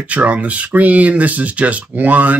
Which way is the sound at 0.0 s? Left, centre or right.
Right.